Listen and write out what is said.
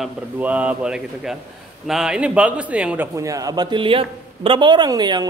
Berdua boleh gitu kan. Nah, ini bagus nih yang udah punya. Abati lihat berapa orang nih yang